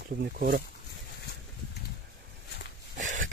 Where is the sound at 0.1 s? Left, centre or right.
Right.